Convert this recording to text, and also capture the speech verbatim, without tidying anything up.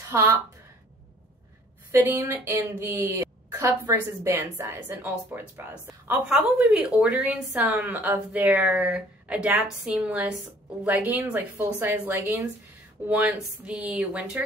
Top fitting in the cup versus band size in all sports bras. I'll probably be ordering some of their Adapt Seamless leggings, like full-size leggings, once the winter